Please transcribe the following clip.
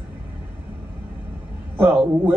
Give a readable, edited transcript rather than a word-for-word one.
Well,